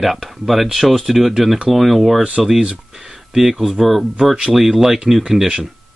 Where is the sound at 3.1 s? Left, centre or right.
Centre.